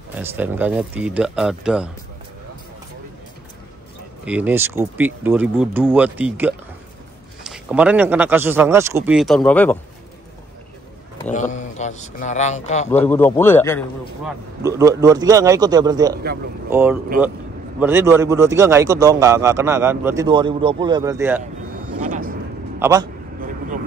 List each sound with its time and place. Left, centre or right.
0.1 s a man's voice: centre
4.2 s a man's voice: centre
11.2 s speech: centre
12.9 s a man's voice: centre
14.6 s a man's voice: centre
22.0 s a sound: right
22.8 s a man's voice: centre